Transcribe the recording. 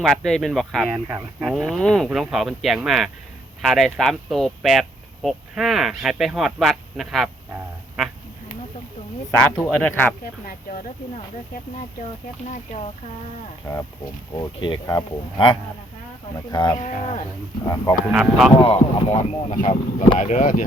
วัดเลยเป็นบอกครับ แมนครับ โอ้คุณหลวงพ่อเป็นแจงมา ถ้าได้สามโต865ให้ไปฮอดวัดนะครับ อ่า หันมาตรงๆนี้ สาธุเอานะครับ แคปหน้าจอเด้อพี่น้องเด้อแคปหน้าจอแคปหน้าจอค่ะ ครับผมโอเคครับผมฮะ นะคะขอบคุณ นะครับ ค่ะ ผม ขอบคุณ ครับ คุณพ่ออมรนะครับหลายๆเด้อที่